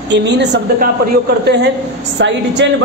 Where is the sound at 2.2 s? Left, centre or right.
Right.